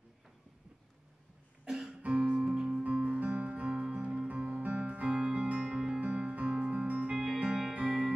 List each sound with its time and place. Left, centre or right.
1.7 s music: centre
2.0 s music: right
2.8 s music: right
7.3 s music: centre